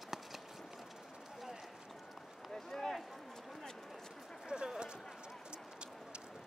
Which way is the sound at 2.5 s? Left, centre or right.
Centre.